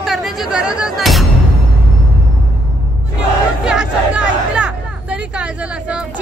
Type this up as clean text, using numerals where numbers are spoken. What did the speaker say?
करण्याची गरजच नाही. निवृत्ती हा शब्द ऐकला तरी काय झालं असं.